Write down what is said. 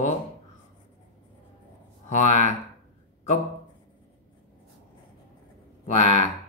Hoa, cúc và.